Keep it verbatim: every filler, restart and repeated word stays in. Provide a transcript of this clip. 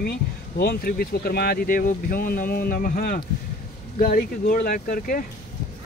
ओम श्री विश्वकर्मादि देवभ्यो नमो नमः। गाड़ी के गोड़ लाग करके।